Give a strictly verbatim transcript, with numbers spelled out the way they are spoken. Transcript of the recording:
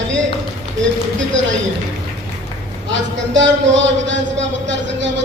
ते चुकीचं नाहीये. आज कंधार लोहा विधानसभा मतदारसंघामध्ये.